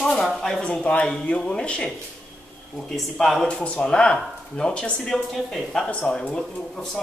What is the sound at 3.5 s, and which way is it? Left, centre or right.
A woman's voice, centre.